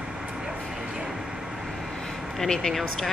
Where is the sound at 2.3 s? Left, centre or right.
Centre.